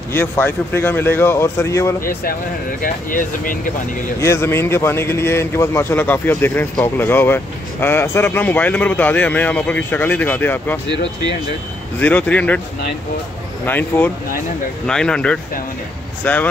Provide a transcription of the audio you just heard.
ये 550 का मिलेगा। और सर ये वाला? ये 700 का है, ये ज़मीन के पानी के लिए। ये ज़मीन के पानी के लिए। इनके पास माशाल्लाह काफ़ी आप देख रहे हैं स्टॉक लगा हुआ है। सर अपना मोबाइल नंबर बता दें हमें, हम आपकी शक्ल ही दिखा दें आपका। 0300 0300 94 94 900 900 78। 7।